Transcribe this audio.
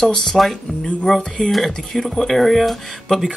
So slight new growth here at the cuticle area, but because